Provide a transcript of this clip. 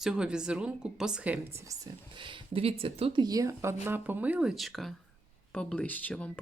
Цього візерунку по схемці все. Дивіться, тут є одна помилочка, поближче вам.